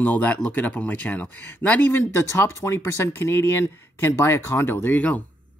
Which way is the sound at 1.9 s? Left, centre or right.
Left.